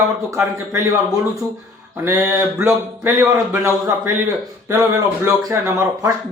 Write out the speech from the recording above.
આવડતું, કારણ કે પહેલી વાર બોલું છું અને બ્લોગ પહેલી વાર જ બનાવું છું. આ પહેલો વહેલો બ્લોગ છે અને મારો ફર્સ્ટ.